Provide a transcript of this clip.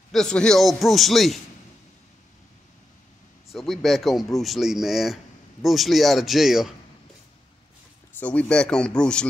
This one here, old Bruce Lee. So we back on Bruce Lee, man. Bruce Lee out of jail. So we back on Bruce Lee.